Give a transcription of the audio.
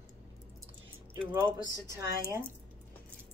The Robusta.